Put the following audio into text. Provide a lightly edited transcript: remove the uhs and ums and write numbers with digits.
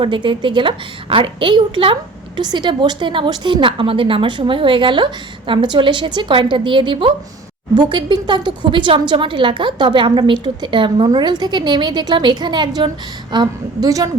দেখতে দেখতে গেলাম। আর এই উঠলাম, একটু সিটে বসতে না বসতেই না আমাদের নামার সময় হয়ে গেল। তো আমরা চলে এসেছি, কয়েনটা দিয়ে দিব। বুকিত বিনতাং তো খুবই জমজমাট এলাকা, তবে আমরা মনোরেল থেকে নেমেই দেখলাম এখানে দুইজন।